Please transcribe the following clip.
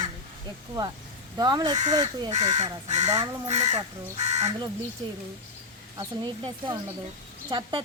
ఎక్కువ దోమలు ఎక్కువ అయిపోయేసాయి సార్. అసలు దోమలు ముందు కొట్టరు, అందులో బ్లీచ్ చేయరు, అసలు నీట్నెస్సే ఉండదు. చెత్త.